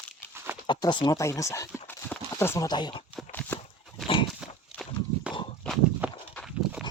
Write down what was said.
Atras muna tayo nasa. Atras muna tayo.